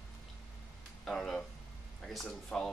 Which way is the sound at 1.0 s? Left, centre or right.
Centre.